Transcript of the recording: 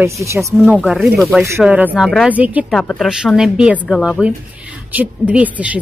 Сейчас много рыбы, большое разнообразие. Кета, потрошенная без головы, 260.